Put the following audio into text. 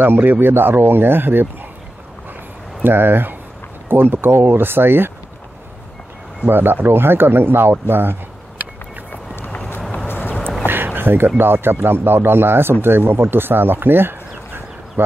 តាមរៀបវាដាក់រងអញ្ចឹងរៀបណែកូនបកគោលរស័យបាទដាក់រងហើយគាត់នឹងដោតបាទហើយក៏ដោតចាប់ដើមដោតដល់ណាសូមជម្រាបបងប្អូនទស្សនាដល់គ្នា។